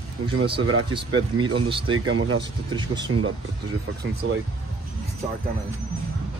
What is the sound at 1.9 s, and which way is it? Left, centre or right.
Speech, right.